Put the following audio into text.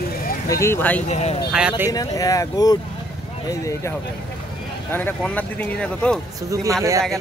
দেখি ভাই হায়াতে। হ্যাঁ গুড, এই যে এটা হবে, কারণ এটা কর্নার দিতে মিলে না তো সুজুকি। মাঝে জায়গা।